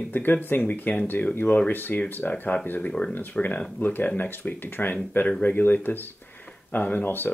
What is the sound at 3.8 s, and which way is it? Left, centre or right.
Speech, left.